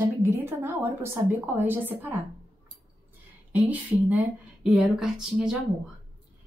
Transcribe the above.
Já me grita na hora pra eu saber qual é e já separar. Enfim, né? E era o Cartinha de Amor.